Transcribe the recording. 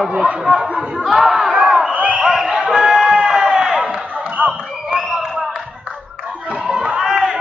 10.